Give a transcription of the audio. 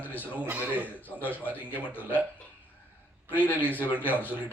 ஆண்டனி சொல்லுவோம், உண்மையிலே சந்தோஷமாச்சு. இங்கே மட்டும் இல்லை, ப்ரீ ரிலீஸ் இவெண்ட்லேயும் அவர் சொல்லிட்டு.